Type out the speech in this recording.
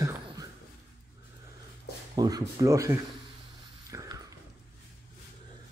Con su closet.